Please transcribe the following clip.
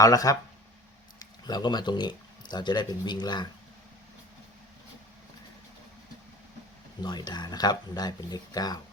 เอาละครับ เราก็มาตรงนี้เราจะได้เป็นวิ่งล่าง หน่อยดานะครับ ได้เป็นเลข9